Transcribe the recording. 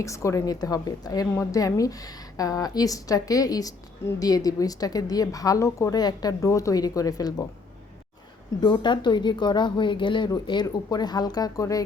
Mix করে নিতে হবে। এর মধ্যে আমি ইস্টটাকে দিয়ে দিব। ইস্টটাকে দিয়ে ভালো করে একটা ডো তৈরি করে ফেলবো। ডোটা তৈরি করা হয়ে গেলে এর উপরে হালকা করে